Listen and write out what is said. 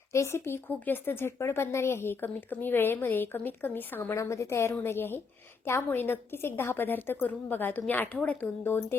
Recipe खूप जास्त झटपट बनणारी आहे, कमीत कमी वेळेमध्ये कमीत कमी सामानामध्ये तयार होणारी आहे. त्यामुळे नक्कीच एकदा हा पदार्थ करून बघा. तुम्ही आठवड्यातून 2 ते